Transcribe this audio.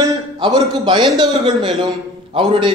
அவருக்கு பயந்தவர்கள் மேலும் அவருடைய